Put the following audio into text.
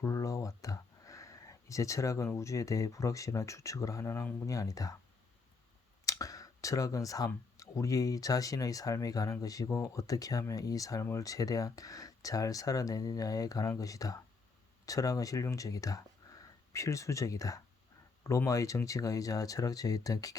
불러왔다. 이제 철학은 우주에 대해 불확실한 추측을 하는 학문이 아니다. 철학은 삶, 우리 자신의 삶에 관한 것이고 어떻게 하면 이 삶을 최대한 잘 살아내느냐에 관한 것이다. 철학은 실용적이다. 필수적이다. 로마의 정치가이자 철학자였던.